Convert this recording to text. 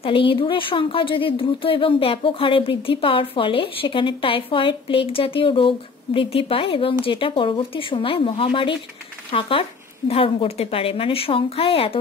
তাহলে ইঁদুরের সংখ্যা যদি দ্রুত এবং ব্যাপক হারে বৃদ্ধি পাওয়ার ফলে সেখানে টাইফয়েড, প্লেগ জাতীয় রোগ বৃদ্ধি পায় এবং যেটা পরবর্তী সময় মহামারীর আকার ধারণ করতে পারে। মানে সংখ্যায় এত।